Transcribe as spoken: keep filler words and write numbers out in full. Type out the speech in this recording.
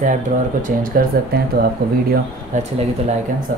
आप ड्रॉअर को चेंज कर सकते हैं। तो आपको वीडियो अच्छी लगी तो like and subscribe.